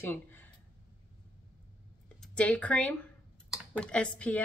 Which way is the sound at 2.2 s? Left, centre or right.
Centre.